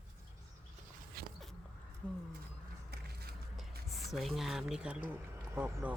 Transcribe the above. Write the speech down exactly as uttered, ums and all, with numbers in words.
สวยงามนี่ก็ลูกออกดอก